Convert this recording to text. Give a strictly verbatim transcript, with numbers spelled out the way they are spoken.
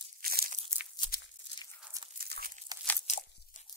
(no speech)